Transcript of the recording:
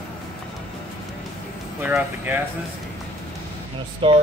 Clear out the gases. I'm going to start.